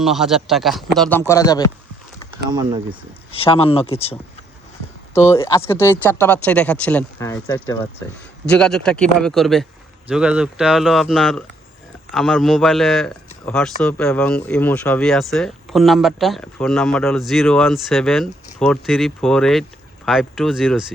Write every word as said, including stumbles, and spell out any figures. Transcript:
হাজার টাকা। দরদাম করা যাবে? সামান্য কিছু। সামান্য কিছু। তো আজকে তো এই চারটা বাচ্চাই দেখাচ্ছিলেন। হ্যাঁ, এই চারটে বাচ্চাই। যোগাযোগটা কিভাবে করবে? যোগাযোগটা হলো আপনার আমার মোবাইলে হোয়াটসঅ্যাপ এবং ইমো সবই আছে। ফোন নাম্বারটা? ফোন নাম্বারটা হলো zero one seven four three four eight five two zero six.